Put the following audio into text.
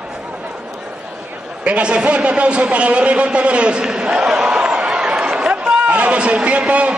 Venga, ese fuerte aplauso para los recortadores. Paramos el tiempo.